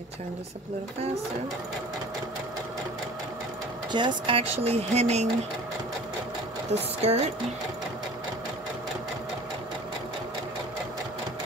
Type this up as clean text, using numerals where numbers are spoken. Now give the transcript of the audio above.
Turn this up a little faster. Just actually hemming the skirt.